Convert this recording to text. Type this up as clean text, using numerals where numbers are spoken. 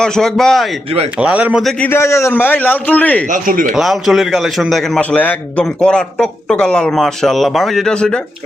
সোহাগ ভাই, জি ভাই। লালের মধ্যে কি দেওয়া যায় ভাই? লাল চুল্লি। লাল চুল্লি ভাই। লাল চুল্লির কালেকশন দেখেন মাশাআল্লাহ, একদম কড়া টকটকা লাল মাশাআল্লাহ। বামে যেটা আছে এটা?